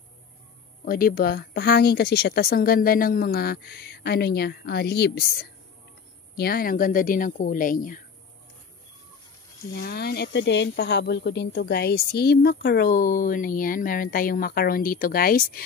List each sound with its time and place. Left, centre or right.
0.8 s speech: left
9.8 s speech: left